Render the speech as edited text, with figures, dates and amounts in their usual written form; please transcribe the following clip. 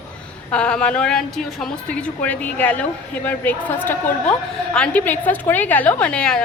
মানোয়ার আন্টিও সমস্ত কিছু করে দিয়ে গেল। এবার ব্রেকফাস্টটা করব। আন্টি ব্রেকফাস্ট করেই গেল, মানে।